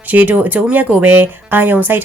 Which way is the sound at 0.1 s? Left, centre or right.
Right.